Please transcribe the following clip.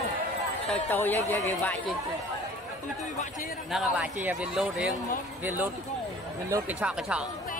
ទៅយើងគេវាក់ជី ទុយវាក់ជី ហ្នឹងវាក់ជីវាលោតរៀងវាលោតកញ្ឆក់កញ្ឆក់។